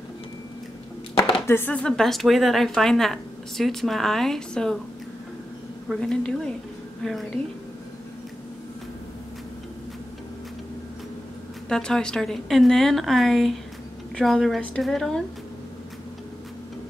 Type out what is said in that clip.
This is the best way that I find that suits my eye, so we're gonna do it. Are you ready? That's how I started. And then I draw the rest of it on.